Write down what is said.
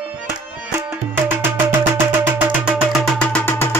(no speech)